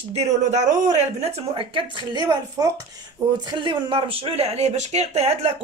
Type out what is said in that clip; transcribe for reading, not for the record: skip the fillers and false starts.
ديروا له ضروري البنات مؤكد تخليوه الفوق وتخليو النار مشعوله عليه باش كيعطي هاد.